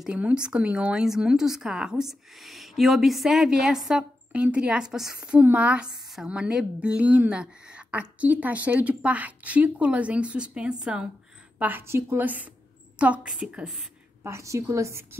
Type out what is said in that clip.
Tem muitos caminhões, muitos carros. E observe essa, entre aspas, fumaça, uma neblina. Aqui tá cheio de partículas em suspensão, partículas tóxicas, partículas que